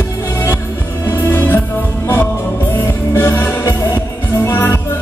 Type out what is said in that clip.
ขนมหม้อแกงหน้าแดงสวรรค์